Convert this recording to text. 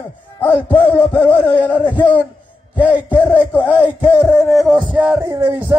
Al pueblo peruano y a la región que hay que renegociar y revisar.